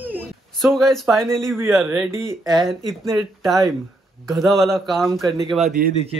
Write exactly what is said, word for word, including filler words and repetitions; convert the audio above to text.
So guys finally we are ready and इतने time गधा वाला काम करने के बाद ये देखिए।